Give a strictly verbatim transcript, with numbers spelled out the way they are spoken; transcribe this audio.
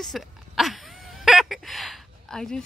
I just.